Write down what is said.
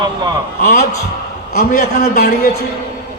আজ আমি এখানে দাঁড়িয়েছি।